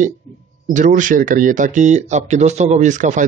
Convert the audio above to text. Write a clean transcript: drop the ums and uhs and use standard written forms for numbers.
ज़रूर शेयर करिए ताकि आपके दोस्तों को भी इसका फ़ायदा।